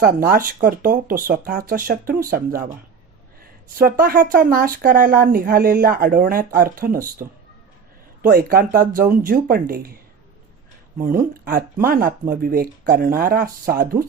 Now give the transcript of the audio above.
नाश करतो तो स्वतःचा शत्रू समजावा. स्वतःचा नाश करायला निघालेला अडवण्यात अर्थ नसतो. तो एकांतात जाऊन जीव पण देईल. म्हणून आत्मानात्मविवेक करणारा साधूच.